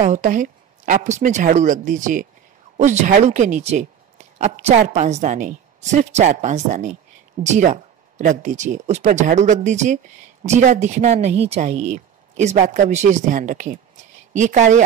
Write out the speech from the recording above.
होता है, आप उसमें झाड़ू रख दीजिए। उस झाड़ू के नीचे आप 4-5 दाने, सिर्फ 4-5 दाने जीरा रख दीजिए, उस पर झाड़ू रख दीजिए। जीरा दिखना नहीं चाहिए, इस बात का विशेष ध्यान रखें। ये कार्य।